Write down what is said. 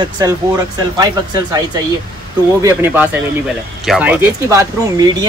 XL, 4XL, 5XL size चाहिए तो वो भी अपने पास अवेलेबल है। साइजेज की बात करूँ, मीडियम।